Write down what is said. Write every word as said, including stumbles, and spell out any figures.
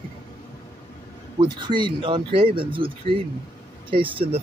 With Creedon, on Cravens with Creedon, tasting the